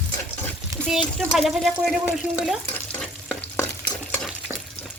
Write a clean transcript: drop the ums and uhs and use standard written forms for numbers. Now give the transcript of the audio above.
দিয়ে একটু ভাজা ভাজা করে নেবো রসুনগুলো।